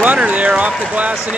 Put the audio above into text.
Runner there off the glass and